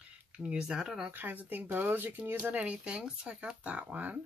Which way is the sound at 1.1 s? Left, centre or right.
Right.